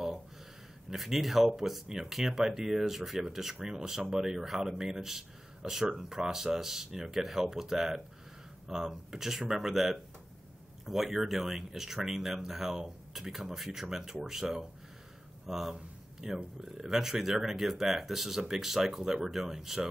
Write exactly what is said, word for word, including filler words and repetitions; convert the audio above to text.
And if you need help with, you know, camp ideas, or if you have a disagreement with somebody, or how to manage a certain process, you know, get help with that. Um, but just remember that what you're doing is training them how to become a future mentor. So, um, you know, eventually they're gonna give back. This is a big cycle that we're doing. So.